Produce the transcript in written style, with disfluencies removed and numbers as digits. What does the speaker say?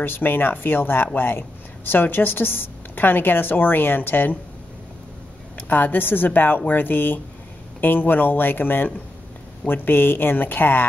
May not feel that way. So just to kind of get us oriented, this is about where the inguinal ligament would be in the cat.